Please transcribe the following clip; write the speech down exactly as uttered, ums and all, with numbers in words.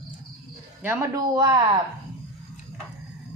เดี๋ยวมาดูว่า